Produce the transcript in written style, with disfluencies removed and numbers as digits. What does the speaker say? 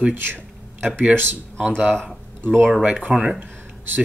which appears on the lower right corner. So